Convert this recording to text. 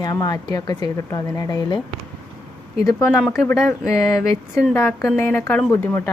ഞാൻ മാറ്റുകയൊക്കെ ചെയ്തിട്ടോ അതിനിടയിൽ. ഇതിപ്പോൾ നമുക്കിവിടെ വെച്ചുണ്ടാക്കുന്നതിനേക്കാളും ബുദ്ധിമുട്ടാണ്.